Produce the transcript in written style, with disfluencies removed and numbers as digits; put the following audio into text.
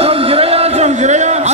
Chwng jiraya, chwng jiraya.